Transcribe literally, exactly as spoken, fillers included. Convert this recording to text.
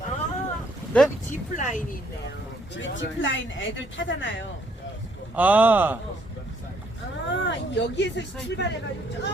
아, 네? 여기 zipline이 있네요. 이 zipline 애들 타잖아요. 아, 아, 여기에서 출발해가지고 저.